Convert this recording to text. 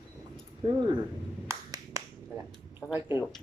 นั่นแหละค่อยๆกินลูก